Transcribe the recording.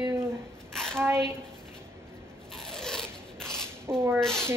Tight or too